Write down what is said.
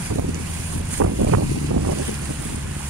(no speech)